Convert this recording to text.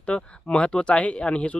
महत्त्वाचं आहे आणि हे.